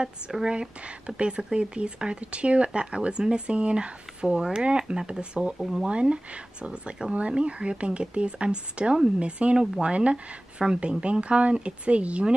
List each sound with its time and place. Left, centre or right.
0.3 s speech: centre
0.6 s speech: right
5.6 s speech: centre
5.9 s speech: right